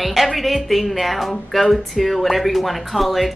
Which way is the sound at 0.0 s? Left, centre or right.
Centre.